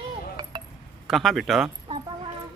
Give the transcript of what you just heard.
कहाँ बेटा? पापा वहाँ।